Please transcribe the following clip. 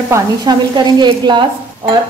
पानी शामिल करेंगे 1 ग्लास और।